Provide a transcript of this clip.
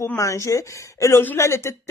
Pour manger. Et le jour-là, il était